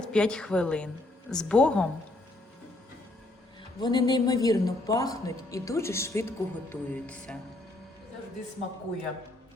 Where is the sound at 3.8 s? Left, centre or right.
Centre.